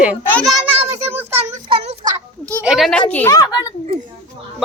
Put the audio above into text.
এটার নাম হচ্ছে মুস্কান, মুস্কান, মুস্কান। এটার নাম কি?